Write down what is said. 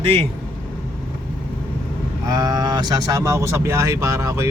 Di. Sasama ako sa biyahe para ako.